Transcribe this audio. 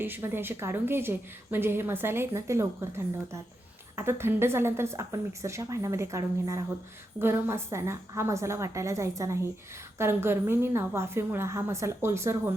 डिशमध्ये असे काढून घ्यायचे, म्हणजे हे मसाले आहेत ना ते लवकर थंड होतात. आता थंड झाल्यानंतरच आपण मिक्सरच्या भांड्यामध्ये काढून घेणार आहोत. गरम असताना हा मसाला वाटायला जायचा नाही, कारण गरमीने ना वाफेमुळं हा मसाला ओलसर होणं.